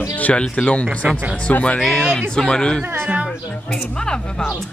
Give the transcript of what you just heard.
Kör lite långsamt så här. Zoomar in, zoomar ut. Filmar han för fan.